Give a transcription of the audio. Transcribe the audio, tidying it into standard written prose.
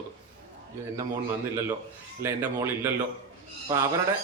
അയ്യോ, എന്റെ മോൻ വന്നില്ലല്ലോ, അല്ല എന്റെ മോളില്ലല്ലോ. അപ്പോൾ അവരുടെ